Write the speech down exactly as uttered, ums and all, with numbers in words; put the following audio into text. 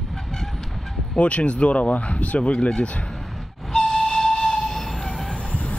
Очень здорово все выглядит.